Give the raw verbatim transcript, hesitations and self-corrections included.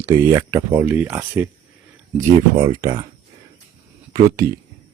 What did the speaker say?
তো এই একটা ফলই আছে, যে ফলটা প্রতি।